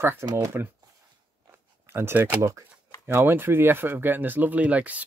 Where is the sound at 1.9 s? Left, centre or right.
Right.